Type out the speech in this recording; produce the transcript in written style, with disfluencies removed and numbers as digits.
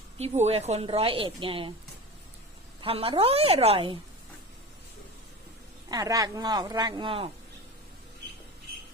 พี่ผูเป็นคนร้อยเอ็ดไง ทำอร่อยอร่อย อ่ะรากงอกรากงอก